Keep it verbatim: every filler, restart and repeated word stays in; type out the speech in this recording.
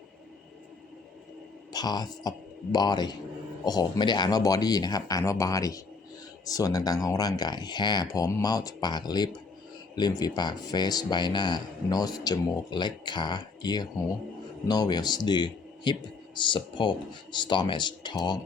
Part of body โอ้โห ไม่ได้อ่านว่า body นะครับ อ่านว่า body ส่วนต่างๆของร่างกาย hair ผม mouth ปาก lip ริมฝีปาก face ใบหน้า nose จมูก leg ขา ear หู nostril สะดือ hip สะโพก stomach ท้อง